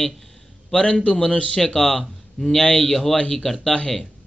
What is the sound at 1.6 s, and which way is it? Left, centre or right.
Speech, centre.